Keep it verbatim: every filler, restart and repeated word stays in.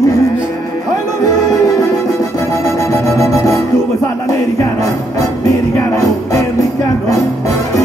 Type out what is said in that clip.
I love you. Tu vuoi fare l'americano, americano, americano.